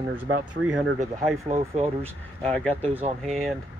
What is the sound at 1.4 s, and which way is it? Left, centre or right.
Speech, right.